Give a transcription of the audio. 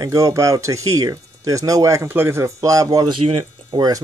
And go about to here. There's no way I can plug into the flybarless unit where it's